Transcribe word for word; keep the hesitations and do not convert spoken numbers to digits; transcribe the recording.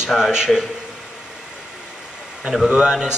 ઈચ્છા હશે અને ભગવાને.